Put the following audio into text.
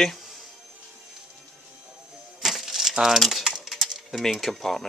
And the main compartment.